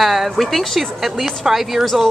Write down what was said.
We think she's at least 5 years old.